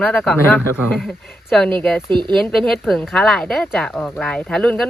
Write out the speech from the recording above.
เนาะตะกล่องเนาะ แม่นครับผม ช่วงนี้ก็สิเห็นเป็นเห็ดผึ่งขาลายเด้อจ้ะออกหลายถ้ารุ่นกัน